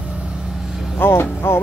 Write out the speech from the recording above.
เอา